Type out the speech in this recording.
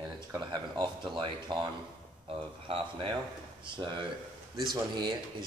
And it's got to have an off delay time of half an hour. So this one here is